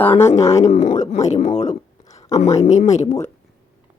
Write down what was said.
ആണ് ഞാനും മോളും മരുമോളും അമ്മായിമ്മയും മരുമോളും.